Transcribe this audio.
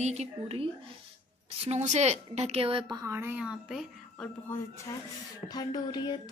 की पूरी स्नो से ढके हुए पहाड़ है यहाँ पे और बहुत अच्छा है। ठंड हो रही है।